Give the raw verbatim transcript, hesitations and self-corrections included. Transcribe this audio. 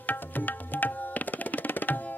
(no speech)